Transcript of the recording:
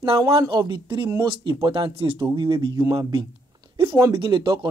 Na one of the three most important things to we wey be human being. If we wan begin dey talk on.